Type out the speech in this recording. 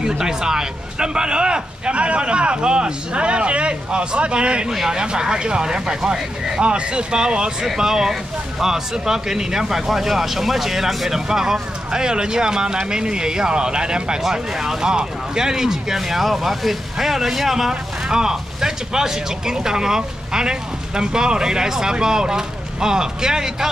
有带三个，200块啊，200块200块，四包啊，四包给你啊，200块就好，200块啊，四包哦，四包哦，啊，四包给你200块就好，上尾一个人给200块，还有人要吗？来，美女也要了，来200块啊，今日一件尔好，无要紧，还有人要吗？啊，这一包是一斤重哦，按呢，两包予你，来三包予你，啊，今日透。